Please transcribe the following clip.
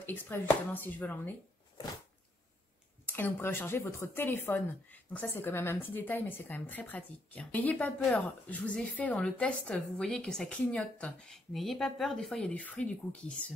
Exprès justement si je veux l'emmener. Et donc pour recharger votre téléphone. Donc ça c'est quand même un petit détail mais c'est quand même très pratique. N'ayez pas peur, je vous ai fait dans le test, vous voyez que ça clignote. N'ayez pas peur, des fois il y a des fruits du coup qui se